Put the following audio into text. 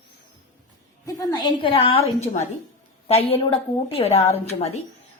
ഇതിപ്പം എനിക്കൊരു 6 ഇഞ്ച് മതി. തയ്യലൂടെ കൂട്ടി ഒരു 6 ഇഞ്ച് മതി.